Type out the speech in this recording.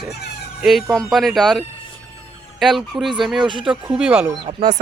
এই কোম্পানিটার অ্যালকুরিজম এই ওষুধটা খুবই ভালো। আপনার।